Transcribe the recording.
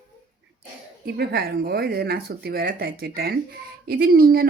இப்போ பாருங்கோ, இது நான் சுற்றி வர தைச்சிட்டேன். இது நீங்கள்